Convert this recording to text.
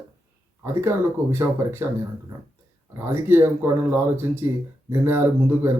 అధికారులకు విషమ పరీక్ష అని నేను అంటున్నాను. రాజకీయ కోణంలో ఆలోచించి నిర్ణయాలు ముందుకు వెనక్కి.